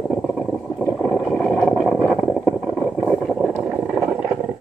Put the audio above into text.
(no speech)